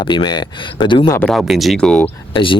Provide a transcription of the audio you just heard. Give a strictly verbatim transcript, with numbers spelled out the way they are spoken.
ပေမဲ့ဘယ်သူမှပိတောက်ပင်ကြီးကိုအရ